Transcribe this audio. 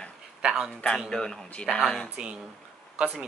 แต่เอาจริงๆ การเดินของจีน่า แต่เอาจริงๆ ก็จะมี